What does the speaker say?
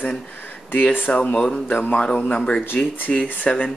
DSL modem, the model number GT7.